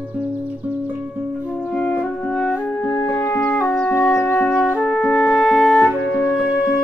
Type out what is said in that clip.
(no speech)